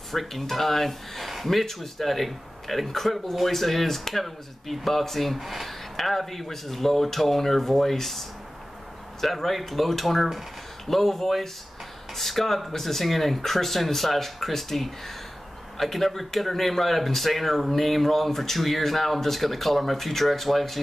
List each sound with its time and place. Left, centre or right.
0.1 s a man's voice: centre